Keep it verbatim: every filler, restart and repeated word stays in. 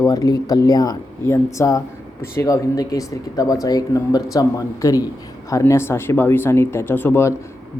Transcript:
वारली कल्याण यांचा पुसेगाव हिंद केसरी किताबाचा एक नंबरचा मानकरी हरण्या सहाशे बावीस आणि त्याच्यासोबत.